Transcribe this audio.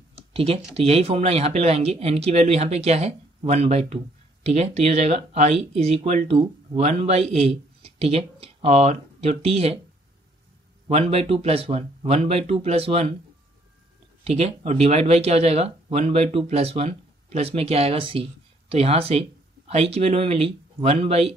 ठीक है। तो यही फॉर्मूला यहाँ पे लगाएंगे, एन की वैल्यू यहाँ पे क्या है 1/2, ठीक है। तो ये हो जाएगा I is equal to 1/a, ठीक है, और जो टी है 1/2 प्लस 1, 1/2 प्लस 1, ठीक है, और डिवाइड बाई क्या हो जाएगा 1/2 प्लस 1 प्लस में क्या आएगा सी। तो यहाँ से आई की वैल्यू में मिली 1/